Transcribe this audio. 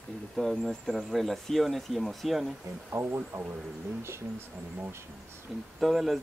En todas nuestras relaciones y emociones. In all our relations and emotions. En todas las